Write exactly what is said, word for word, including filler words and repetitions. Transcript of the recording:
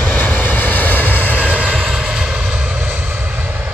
(no speech)